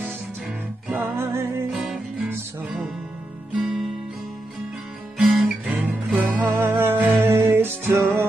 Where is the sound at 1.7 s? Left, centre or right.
Centre.